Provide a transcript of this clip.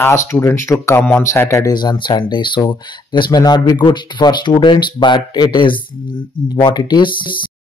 Ask students to come on Saturdays and Sundays. So this may not be good for students, but it is what it is.